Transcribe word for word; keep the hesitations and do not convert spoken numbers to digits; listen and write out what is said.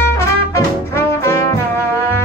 (no speech)